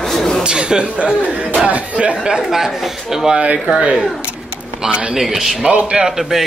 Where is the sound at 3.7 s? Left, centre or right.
Right.